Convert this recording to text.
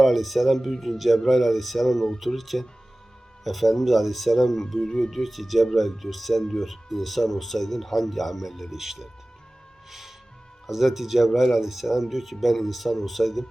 Aleyhisselam bir gün Cebrail Aleyhisselam'la otururken Efendimiz Aleyhisselam buyuruyor, diyor ki Cebrail diyor, sen diyor insan olsaydın hangi amelleri işlerdin? Hazreti Cebrail Aleyhisselam diyor ki ben insan olsaydım.